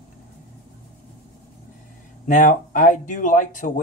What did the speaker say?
Now, I do like to